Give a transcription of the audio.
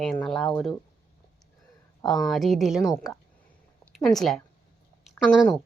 എന്നുള്ള ആ ഒരു രീതിയിൽ നോക്കുക. മനസ്സിലായോ? അങ്ങനെ നോക്കുക.